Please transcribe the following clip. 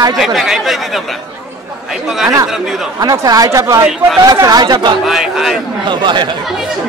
అయిపోయి దిద్దాం రా. అయిపోగానే ఇద్దరం దిగుదాం. అన్న ఒకసారి హాయ్ చెప్ప, ఒకసారి హాయ్ చెప్ప. Bye hi. Bye.